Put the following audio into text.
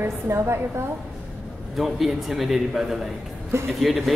To know about your bill? Don't be intimidated by the length. If you're debating